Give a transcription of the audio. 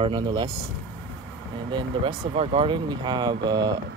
Nonetheless. And then the rest of our garden, we have